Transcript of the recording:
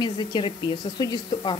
Мезотерапию, сосудистую арку.